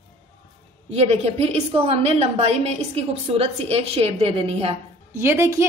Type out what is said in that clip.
ये देखिए, फिर इसको हमने लंबाई में इसकी खूबसूरत सी एक शेप दे देनी है। ये देखिए,